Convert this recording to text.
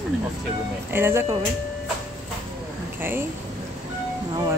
Okay, roommate. Hey, that's okay. Okay. Now.